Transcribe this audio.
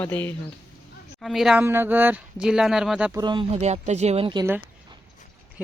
हर. आम्ही रामनगर, जिल्हा नर्मदापुरममध्ये आत्ता जेवण केलं.